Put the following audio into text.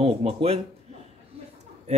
Alguma coisa.